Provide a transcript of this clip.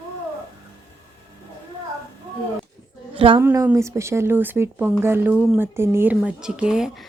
Ramanavami special sweet pongal ಮತ್ತು ನೀರು ಮಜ್ಜಿಗೆ.